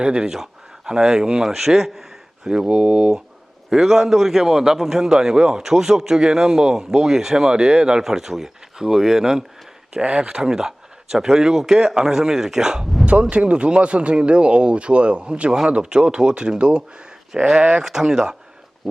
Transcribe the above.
해드리죠. 하나에 6만원씩. 그리고 외관도 그렇게 뭐 나쁜 편도 아니고요. 조수석 쪽에는 뭐 모기 3마리에 날파리 2개. 그거 외에는 깨끗합니다. 자, 별 7개 안에서 해드릴게요. 썬팅도 두마 썬팅인데요. 어우, 좋아요. 흠집 하나도 없죠. 도어 트림도 깨끗합니다.